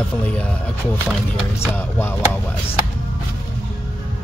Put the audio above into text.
Definitely a cool find here is Wild Wild West.